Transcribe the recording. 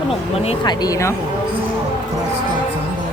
ขนมวันนี้ขายดีเนาะ